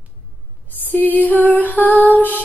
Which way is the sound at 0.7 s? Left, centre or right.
Left.